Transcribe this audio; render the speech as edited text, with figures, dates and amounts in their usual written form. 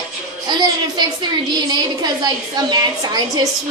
And then it affects their DNA because, like, some mad scientist.